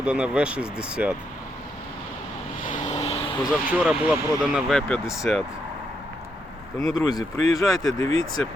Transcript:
Продана V60. Позавчора була продана V50. Тому, друзі, приїжджайте, дивіться.